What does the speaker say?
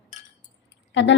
Kada.